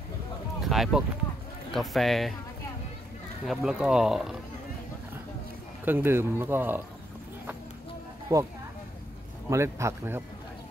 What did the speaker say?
ขายพวก กาแฟ นะครับแล้วก็ เครื่องดื่มแล้วก็ พวก เมล็ดผักนะครับ